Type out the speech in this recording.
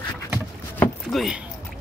Uy.